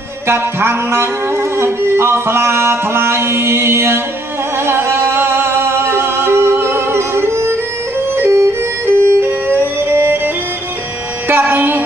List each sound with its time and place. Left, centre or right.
0.3 s music: right
8.2 s music: right
8.8 s music: right